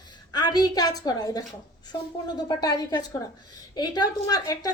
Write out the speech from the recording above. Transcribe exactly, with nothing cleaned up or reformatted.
আরি কাজ করা। এই দেখো, সম্পূর্ণ দোপাট্টা আরি কাজ করা। এইটাও তোমার একটা।